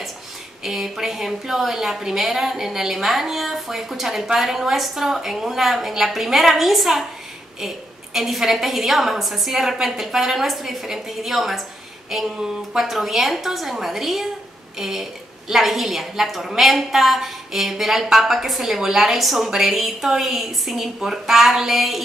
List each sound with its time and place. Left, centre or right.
0.7 s a woman's voice: centre